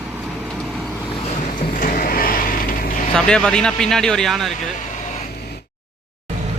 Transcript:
So அப்படியே பார்த்தீங்கன்னா பின்னாடி ஒரு யானை இருக்குது.